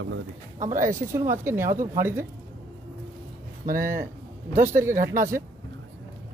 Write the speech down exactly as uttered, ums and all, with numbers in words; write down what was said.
আমরা এসেছিলাম আজকে নেহাতুর ফাঁড়িতে, মানে দশ তারিখে ঘটনা আছে।